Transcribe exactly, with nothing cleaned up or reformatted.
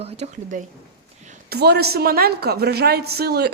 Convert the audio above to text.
Багатьох людей. Твори Симоненка вражають силою.